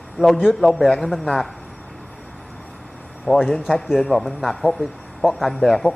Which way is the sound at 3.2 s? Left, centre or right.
Centre.